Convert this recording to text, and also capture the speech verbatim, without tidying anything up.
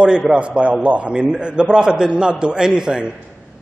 Choreographed by Allah. I mean, the Prophet did not do anything.